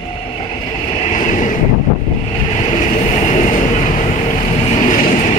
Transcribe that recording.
(no speech)